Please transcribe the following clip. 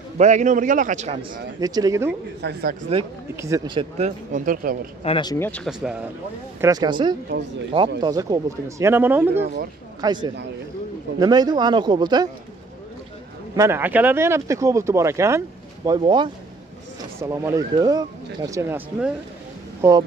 Boyagi nomerga aloqa chiqamiz. Nechilik edi u? 88lik 277 14 41. Ana shunga chiqasizlar. Kraskasi Toza. top toza Cobaltimiz. Yana manavmidi? Bor. Qaysi? Nima edi u? Ana Cobalt, a? Mana akalarda yana bitta Cobalti bor ekan. Boy bobo. Assalomu alaykum. Charchamayapsizmi? Xo'p.